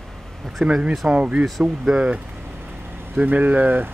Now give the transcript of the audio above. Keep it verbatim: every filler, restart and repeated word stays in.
Maxime a mis son vieux suit de deux mille.